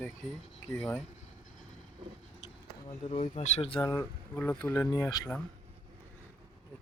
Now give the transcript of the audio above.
দেখি কি হয়। আমাদের ওই পাশের জালগুলো তুলে নিয়ে আসলাম।